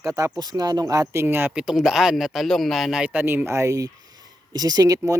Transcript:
Katapos nga nung ating 700 na talong na naitanim ay isisingit muna.